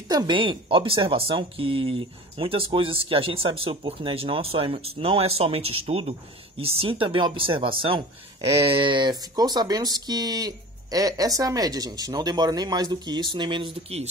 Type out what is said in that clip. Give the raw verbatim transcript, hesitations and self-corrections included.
E também, observação, que muitas coisas que a gente sabe sobre porco na Índia não é, só, não é somente estudo, e sim também observação. É, ficou sabendo que é, essa é a média, gente. Não demora nem mais do que isso, nem menos do que isso.